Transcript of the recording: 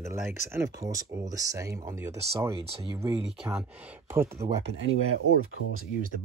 The legs, and of course all the same on the other side. So you really can put the weapon anywhere, or of course use the